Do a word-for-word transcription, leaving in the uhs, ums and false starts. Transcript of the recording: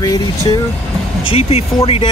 eighty-two, G P forty.